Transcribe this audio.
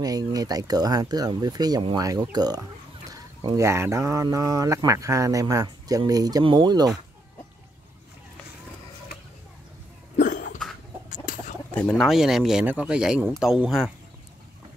Ngay tại cửa ha, tức là phía vòng ngoài của cửa. Con gà đó nó lắc mặt ha anh em ha, chân đi chấm muối luôn. Thì mình nói với anh em về nó có cái dãy ngũ tu ha.